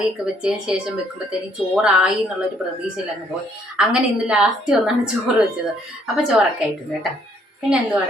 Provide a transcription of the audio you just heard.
ഒക്കെ വെച്ചതിന് ശേഷം വെക്കുമ്പോഴത്തേനും ചോറായി എന്നുള്ളൊരു പ്രതീക്ഷയിൽ അങ്ങ് പോയി. അങ്ങനെ ഇന്ന് ലാസ്റ്റ് ഒന്നാണ് ചോറ് വെച്ചത്. അപ്പോൾ ചോറൊക്കെ ആയിട്ടുണ്ട് കേട്ടോ. പിന്നെ എന്തുവാ?